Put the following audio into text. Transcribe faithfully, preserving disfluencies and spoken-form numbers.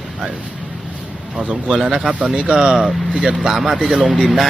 พอสมควรแล้วนะครับ ตอนนี้ก็ที่จะสามารถที่จะลงดินได้